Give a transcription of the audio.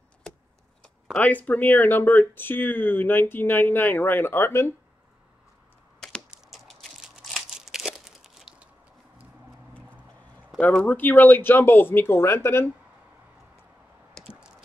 Ice Premier number 2, 1999, Ryan Hartman. We have a rookie relic jumbos, Mikko Rantanen.